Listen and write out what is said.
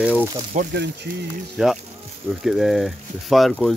It's a burger and cheese. Yeah, we've got the fire going.